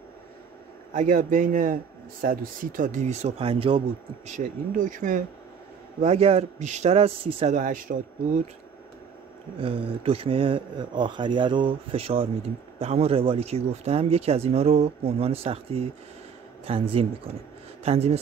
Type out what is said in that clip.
اگر بین 130 تا 250 بود می‌شه این دکمه و اگر بیشتر از 380 بود دکمه آخریه رو فشار می‌دیم. به همون روالی که گفتم یکی از اینا رو به عنوان سختی تنظیم می‌کنیم. تنظیم.